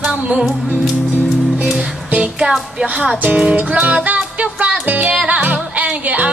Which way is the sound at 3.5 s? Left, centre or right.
Right.